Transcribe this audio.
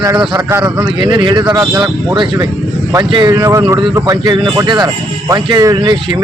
ಕರ್ನಾಟಕದ ಸರ್ಕಾರ ಅಂತಂದ್ರೆ ಏನೇನು ಹೇಳಿದಾರೆ ಅದನ್ನೆಲ್ಲ ಪೂರೈಸಬೇಕು. ಪಂಚ ಯೋಜನೆಗಳು ನುಡಿದಿದ್ದು ಪಂಚ ಯೋಜನೆ ಕೊಟ್ಟಿದ್ದಾರೆ. ಪಂಚ ಯೋಜನೆ ಸೀಮಿತ.